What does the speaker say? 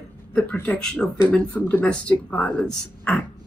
The Protection of Women from Domestic Violence Act.